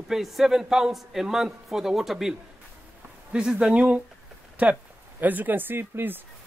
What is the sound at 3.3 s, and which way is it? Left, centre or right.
A man's voice, centre.